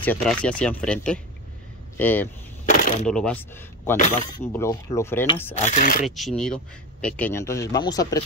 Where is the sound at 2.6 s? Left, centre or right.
Left.